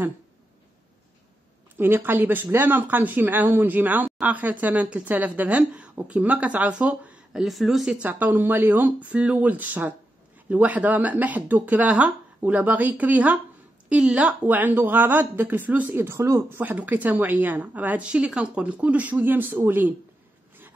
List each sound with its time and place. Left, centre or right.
1.8 s speech: right
7.3 s speech: centre
8.0 s speech: right
16.0 s speech: right
16.4 s speech: right